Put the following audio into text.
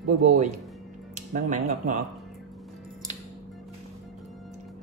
Bùi bùi, mặn mặn ngọt ngọt.